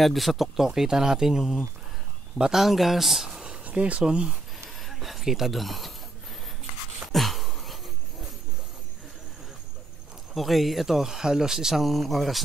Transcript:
Doon sa tuktok, kita natin yung Batangas, Quezon, kita doon. Okay, ito halos isang oras.